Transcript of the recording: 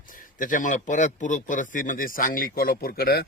त्याच्यामुळे परत पूर्व परिस्थितीमध्ये सांगली कोल्हापूरकडं.